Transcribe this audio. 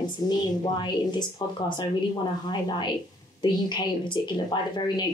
To me, and why in this podcast I really want to highlight the UK in particular by the very nature.